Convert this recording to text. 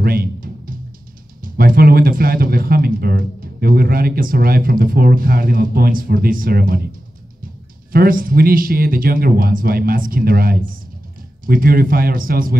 Rain. By following the flight of the hummingbird, the Wixárikas arrive from the four cardinal points for this ceremony. First, we initiate the younger ones by masking their eyes. We purify ourselves with